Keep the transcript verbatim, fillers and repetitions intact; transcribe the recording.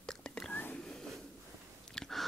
Так, набираем.